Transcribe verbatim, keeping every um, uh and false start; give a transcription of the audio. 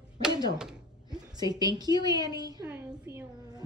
Randall, say thank you, Annie. Thank you.